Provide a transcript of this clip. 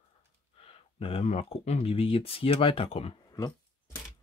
Und dann werden wir mal gucken, wie wir jetzt hier weiterkommen. Ne?